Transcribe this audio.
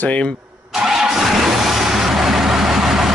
Same.